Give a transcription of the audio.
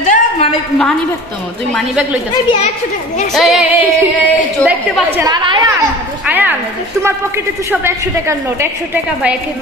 Money bag তো তুই money bag লইতাছিস। দেখতে পাচ্ছেন। আর আয়ান, আয়ান তোমার পকেটে তো সব 100 টাকার নোট, 100 টাকা ভাই।